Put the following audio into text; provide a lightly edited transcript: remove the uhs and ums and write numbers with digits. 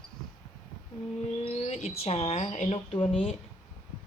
อิจฉาไอ้นกตัวนี้